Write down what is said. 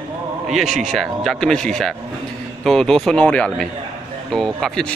ये शीशा है, जग में शीशा है, तो 209 रियाल में, तो काफ़ी अच्छी।